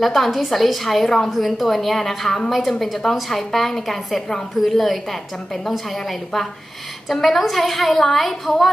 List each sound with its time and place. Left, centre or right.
0.0 s a woman's voice: centre
1.0 s a woman's voice: centre
1.3 s a woman's voice: centre